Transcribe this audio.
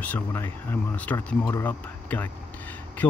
So when I'm going to start the motor up, gotta kill.